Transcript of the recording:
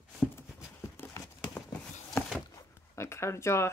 Like how to draw.